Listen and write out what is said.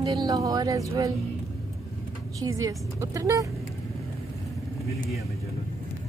In Lahore as well. Cheesiest. उतरना है? मिल गई हमें, चलो।